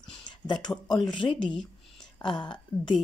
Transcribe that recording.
that were already they